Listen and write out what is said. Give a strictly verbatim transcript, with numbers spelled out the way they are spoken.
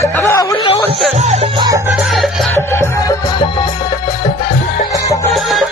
দাদা, উল্টো বলছে।